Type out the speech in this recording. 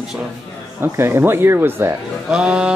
So. Okay, and what year was that?